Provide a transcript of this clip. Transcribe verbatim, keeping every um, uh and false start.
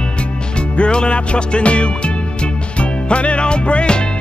Girl, and I trust in you. Honey, don't break.